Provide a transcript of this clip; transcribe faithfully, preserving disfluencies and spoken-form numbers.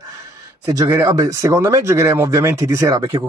Se giocheremo, vabbè, secondo me giocheremo ovviamente di sera, perché.